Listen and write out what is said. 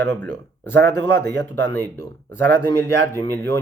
Роблю. Заради влади я туди не йду. Заради мільярдів, мільйонів.